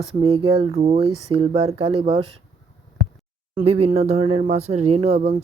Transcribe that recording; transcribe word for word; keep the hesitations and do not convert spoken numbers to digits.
মৃগেল, রুই, সিলভার, কালিবাউস, বিভিন্ন ধরনের মাছের রেণু এবং।